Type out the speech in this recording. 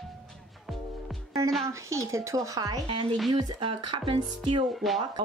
Turn on heat to high and use a carbon steel wok.